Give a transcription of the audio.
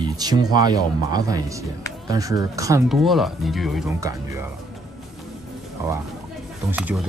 比青花要麻烦一些，但是看多了你就有一种感觉了，好吧？东西就是。